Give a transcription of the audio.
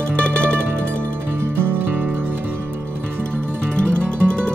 (no speech)